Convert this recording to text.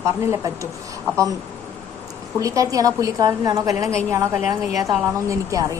പറഞ്ഞില്ലേ പറ്റൂ. അപ്പം പുള്ളിക്കാരത്തിയാണോ പുള്ളിക്കാരനാണോ കല്യാണം കഴിഞ്ഞാണോ കല്യാണം കഴിയാത്ത ആളാണോ എന്ന് എനിക്കറിയില്ല.